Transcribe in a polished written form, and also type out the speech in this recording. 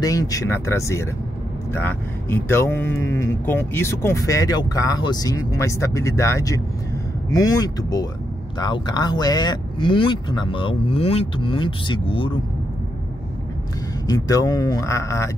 Na traseira, tá? Então, isso confere ao carro assim uma estabilidade muito boa, tá? O carro é muito na mão, muito, muito seguro. Então, a